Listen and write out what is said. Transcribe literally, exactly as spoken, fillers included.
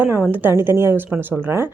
நான் வந்து தனித்தனியாக யூஸ் பண்ண சொல்கிறேன்.